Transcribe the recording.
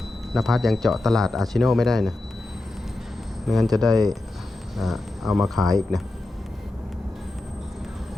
นภัสยังเจาะตลาดอาชิโน่ไม่ได้นะ ไม่งั้นจะได้ เอามาขายอีกนะ